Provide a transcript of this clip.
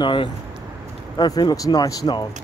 Everything looks nice now.